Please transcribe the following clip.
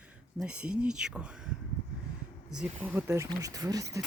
Насіннячко, з якого теж можуть вирости.